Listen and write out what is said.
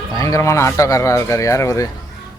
பயங்கரமான ஆட்டோக்காரராக இருக்கார். யார் அவர்?